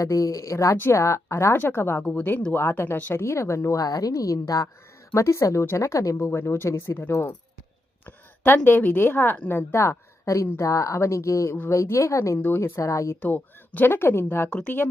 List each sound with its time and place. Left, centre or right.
0.0 s speech: left
2.0 s a woman's voice: left
12.4 s speech: left
13.1 s speech: left